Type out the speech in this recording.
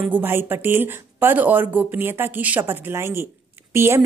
मंगूभाई पटेल पद और गोपनीयता की शपथ दिलाएंगे। पीएम।